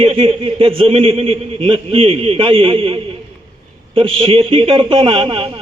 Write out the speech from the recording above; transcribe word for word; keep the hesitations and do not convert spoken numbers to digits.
शेतीत, त्या जमिनीत नक्की येईल. काय येईल? तर शेती करताना.